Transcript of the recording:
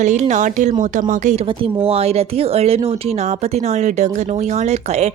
நாட்டில் மொத்தமாக 23,744 டெங்கு நோயாளர்கள்.